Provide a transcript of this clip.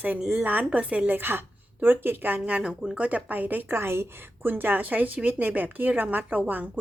ล้านเปอร์เซ็นต์เลยค่ะ ธุรกิจการงานของคุณก็จะไปได้ไกล คุณจะใช้ชีวิตในแบบที่ระมัดระวัง